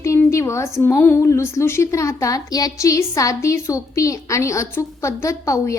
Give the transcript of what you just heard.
3 दिवस मऊ लुसलुशीत राहतात. याची साधी, सोपी आणि अचूक पद्धत पाहूया.